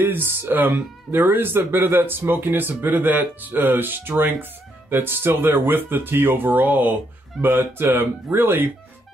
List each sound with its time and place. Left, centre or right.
0.0 s speech: right
7.4 s speech: right